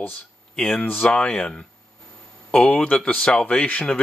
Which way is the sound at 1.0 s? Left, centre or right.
Centre.